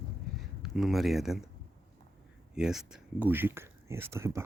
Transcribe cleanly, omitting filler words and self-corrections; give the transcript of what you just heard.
Numer 1 jest guzik. Jest to chyba.